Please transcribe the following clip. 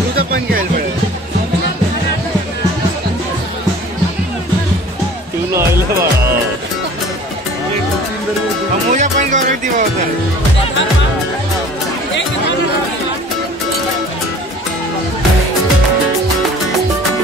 तू तो पहन के आइल बड़े। तू न आइले बाड़ा। हम मोजा पहन के रख दी।